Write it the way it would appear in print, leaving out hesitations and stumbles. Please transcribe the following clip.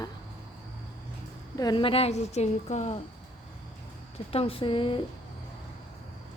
เดินไม่ได้จริงๆก็ จะต้องซื้อ